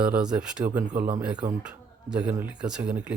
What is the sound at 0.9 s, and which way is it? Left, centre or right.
Speech, right.